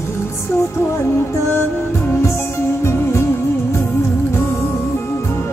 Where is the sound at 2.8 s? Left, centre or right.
Left.